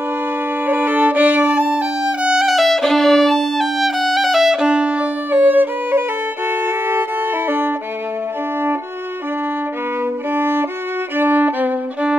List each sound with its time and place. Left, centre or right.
0.7 s violin: right
2.3 s violin: centre
4.7 s music: right
5.3 s violin: right
6.6 s music: right
10.3 s violin: right
11.1 s music: right